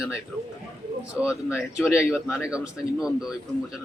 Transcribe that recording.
ಜನ ಇದ್ರು. ಸೊ ಅದನ್ನ ಹೆಚ್ಚುವರಿಯಾಗಿ ಇವತ್ತು ನಾನೇ ಗಮನಿಸಿದಂಗೆ ಇನ್ನೂ ಒಂದು ಇಬ್ರು ಮೂರು ಜನ.